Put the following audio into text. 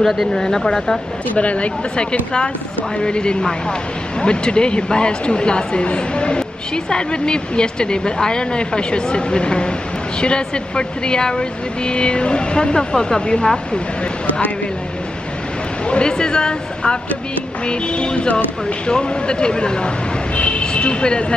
पूरा दिन रहना पड़ा था. But I liked the second class, so I really didn't mind. But today Hibba has two classes. She sat with me yesterday, but I don't know if I should sit with her. Should I sit for 3 hours with you? Shut the fuck up, you have to. I will. This is us after being made fools of for don't move the table a lot. Stupid as hell.